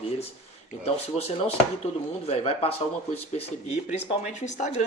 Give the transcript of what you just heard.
Deles. Então, se você não seguir todo mundo, velho, vai passar alguma coisa despercebida. E principalmente o Instagram.